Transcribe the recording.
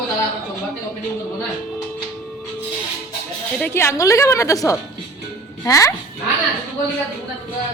তারা সোমবার থেকে ওপেনিং করবো না। এটা কি আঙ্গুল লেগে বানাতেছ? হ্যাঁ। না না, তোমরা।